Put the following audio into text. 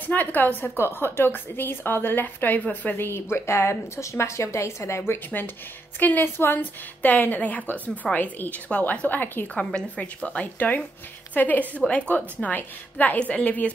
Tonight the girls have got hot dogs. These are the leftover for the sausage mash the other day, so they're Richmond skinless ones. Then they have got some fries each as well. I thought I had cucumber in the fridge, but I don't. So this is what they've got tonight. But that is Olivia's.